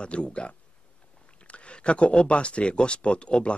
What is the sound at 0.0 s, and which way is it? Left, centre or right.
Speech, left.